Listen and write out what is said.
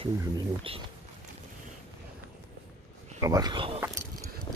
6 minuti. Grabarlo.